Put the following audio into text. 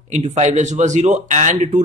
into 5 raised to power 0 and 2